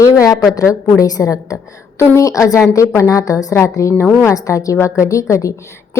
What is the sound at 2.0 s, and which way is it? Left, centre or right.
A woman's voice, left.